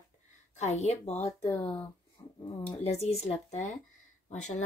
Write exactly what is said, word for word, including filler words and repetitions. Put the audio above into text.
खाइए, बहुत लजीज लगता है माशाल्लाह।